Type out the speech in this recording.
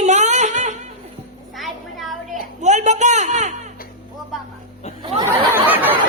માં. સાહેબ, મને આવડે. બોલ બકા. ઓબામા.